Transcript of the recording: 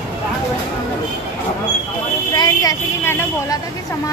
Friend जैसे कि मैंने बोला था कि सामान।